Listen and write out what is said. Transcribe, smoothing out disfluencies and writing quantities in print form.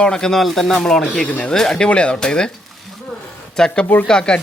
ഉണക്കുന്ന പോലെ തന്നെ നമ്മൾ ഉണക്കിയേക്കുന്നത്. ഇത് അടിപൊളിയാണ് കേട്ടോ. ഇത് ചക്കപ്പുഴുക്കാക്ക.